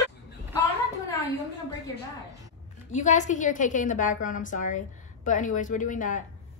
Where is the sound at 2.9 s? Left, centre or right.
Left.